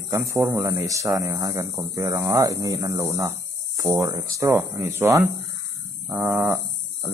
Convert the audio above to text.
Kan formula nei sa nen khan kan compare anga, enge in an lohna 4x tiraw anih chuan.